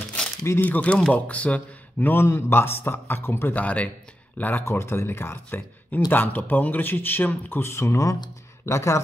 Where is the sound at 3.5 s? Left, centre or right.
Left.